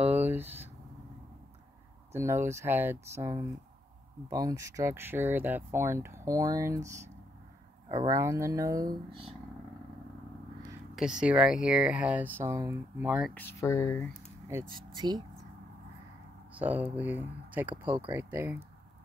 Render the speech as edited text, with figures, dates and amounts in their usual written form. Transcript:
The nose had some bone structure that formed horns around the nose. You can see right here it has some marks for its teeth. So we take a poke right there.